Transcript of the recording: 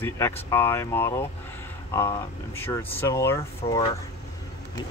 The XI model. I'm sure it's similar for the